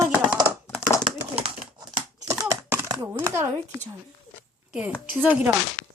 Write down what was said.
이렇게 주석, 이거 오늘따라 왜 이렇게 잘 이렇게 주석이랑.